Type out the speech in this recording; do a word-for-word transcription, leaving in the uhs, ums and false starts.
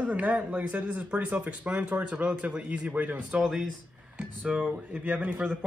Other than that, like I said, this is pretty self-explanatory. It's a relatively easy way to install these. So if you have any further questions,